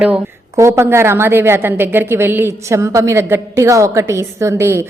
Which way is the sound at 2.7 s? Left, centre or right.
Right.